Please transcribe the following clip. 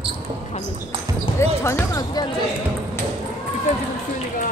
저녁은 어떻게 하기로 했어? 그때 지금 수현이가.